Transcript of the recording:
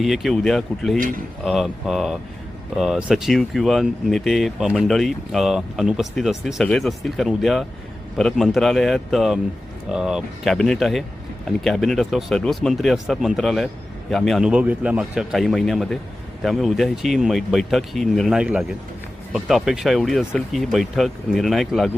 आहे की उद्या कुठलेही सचिव किंवा नेते मंडळी अनुपस्थित असतील, सगळेच असतील, कारण उद्या परत मंत्रालयात कॅबिनेट आहे आणि कॅबिनेट असल्यावर सर्वच मंत्री असतात मंत्रालयात. हे आम्ही अनुभव घेतला मागच्या काही महिन्यामध्ये. त्यामुळे उद्या ह्याची बैठक ही निर्णायक लागेल. फक्त अपेक्षा एवढी असेल की ही बैठक निर्णायक लागू.